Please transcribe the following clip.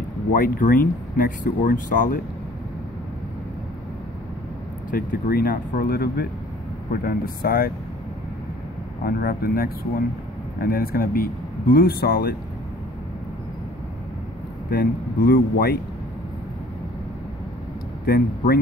White green next to orange solid. Take the green out for a little bit, put it on the side, unwrap the next one, and then it's going to be blue solid, then blue white, then bring